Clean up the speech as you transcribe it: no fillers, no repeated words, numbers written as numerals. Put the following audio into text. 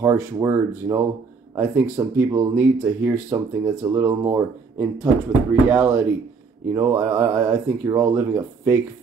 Harsh words, you know. I think some people need to hear something that's a little more in touch with reality. You know, I think you're all living a fake,